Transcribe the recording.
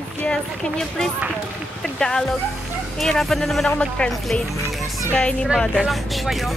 Yes, can you please speak Tagalog? Nahihirapan na naman ako mag-translate. Kaya ni Mother.